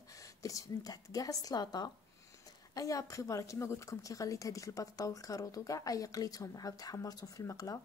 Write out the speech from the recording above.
درت من تحت كاع السلاطه. ايا après voilà، كيما قلت لكم كي غليت هذيك البطاطا وال carotte وكاع، ايا قليتهم، عاود حمرتهم في المقله.